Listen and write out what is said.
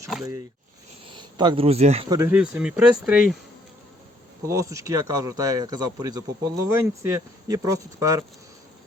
Де я їх. Так, друзі, перегрівся мій пристрій. Полосочки, я кажу, так як я казав, порізав по половинці. І просто тепер.